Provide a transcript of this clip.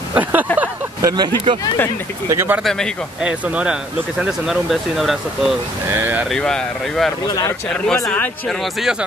¿En México? En México. ¿De qué parte de México? Sonora. Lo que sean de Sonora, un beso y un abrazo a todos. Arriba, arriba, Arriba la H, arriba la H. Hermosillo,